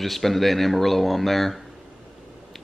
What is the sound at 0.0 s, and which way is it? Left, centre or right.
Speech, centre.